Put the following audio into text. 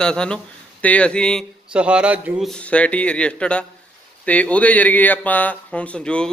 سانوں تے اسیں سہارا youth society registered آ تے اوہدے ذریعے آپاں ہن سنجوگ۔